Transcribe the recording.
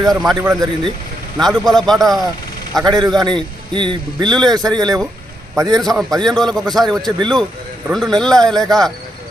గారు మాట ఇవ్వడం జరిగింది. 4 రూపాయల పాట అకడేరు కానీ ఈ బిల్లులే సరిగా లేవు. 15 రోజులకు ఒకసారి వచ్చే బిల్లు 2 నెలల లేక.